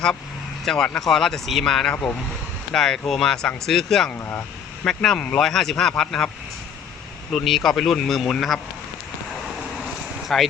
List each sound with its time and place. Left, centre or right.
0.6 s speech: centre
4.3 s a sound: left
4.9 s speech: centre
7.3 s speech: centre
10.3 s speech: centre